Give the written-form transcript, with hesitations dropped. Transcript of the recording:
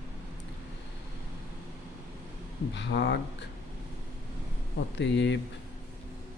ভাগ, অতএব।